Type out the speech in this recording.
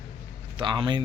তো আমি।